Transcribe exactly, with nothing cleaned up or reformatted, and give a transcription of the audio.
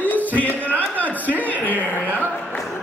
You seeing that I'm not seeing here, yeah?